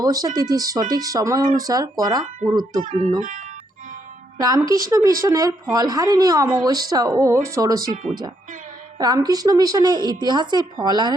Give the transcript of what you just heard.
অমাবস্যা তিথির সঠিক সময় অনুসার করা গুরুত্বপূর্ণ। রামকৃষ্ণ মিশনের ফলহারিণী অমাবস্যা ও ষোড়শী পূজা। রামকৃষ্ণ মিশনের ইতিহাসে।